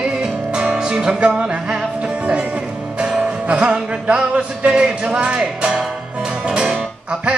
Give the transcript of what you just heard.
Seems I'm gonna have to pay $100 a day until I pass.